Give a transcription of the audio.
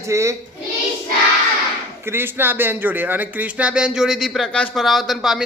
છે? કૃષ્ણાબેન જોડે. અને કૃષ્ણાબેન જોડેથી પ્રકાશ પરાવર્તન પામી.